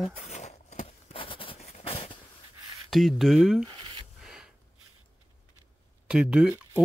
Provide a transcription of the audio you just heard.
T2 T2O.